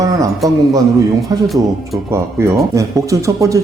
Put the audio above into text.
안방 공간으로 이용하셔도 좋을 것 같고요. 네, 복층 첫 번째.